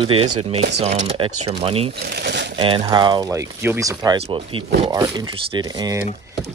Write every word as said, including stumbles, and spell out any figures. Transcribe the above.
This and make some extra money, and how like you'll be surprised what people are interested in.